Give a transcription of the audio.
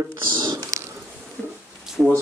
Was.